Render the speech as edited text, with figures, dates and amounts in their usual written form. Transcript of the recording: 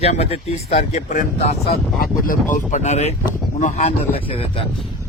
राज्यामध्ये 30 तारखेपर्यंत असाच भाग बदलत पाऊस पडणार आहे, म्हणून हा अंदाज लक्षात घ्यायचा.